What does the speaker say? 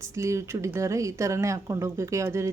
Sleeve churidar ಈ ಥರನೇ ಹಾಕ್ಕೊಂಡು ಹೋಗಬೇಕು. ಯಾವುದೇ ರೀತಿ.